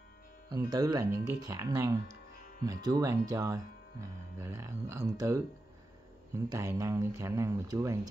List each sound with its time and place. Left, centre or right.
0.5 s speech: centre